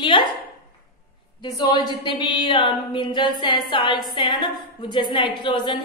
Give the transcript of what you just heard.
Clear? Dissolve जितने भी minerals हैं, साल्ट्स हैं, है ना, जैसे नाइट्रोजन।